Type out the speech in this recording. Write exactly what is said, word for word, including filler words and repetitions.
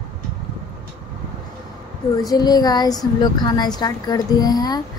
तो चलिए गाइस, हम लोग खाना स्टार्ट कर दिए हैं।